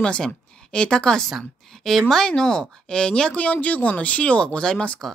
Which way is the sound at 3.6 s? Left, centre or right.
Left.